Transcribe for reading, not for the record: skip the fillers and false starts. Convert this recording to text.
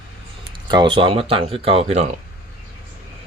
92มาตั้งคือเก่าพี่น้อง